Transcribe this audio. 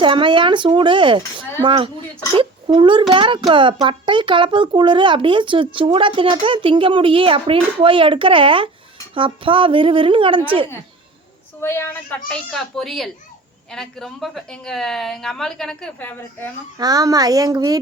செமையான சூடு. அப்படியே குளிர் வேற, பட்டை கலப்பது குளிர். அப்படியே சூடாக தின்னத்தான் திங்க முடியும் அப்படின்ட்டு போய் எடுக்கிற. அப்பா விறுவிறுன்னு கிடந்துச்சு. சுவையான தட்டைக்காய் பொரியல் எனக்கு ரொம்ப எங்க அம்மாளுக்கு எனக்கு ஃபேவரட். ஆமாம், எங்கள்.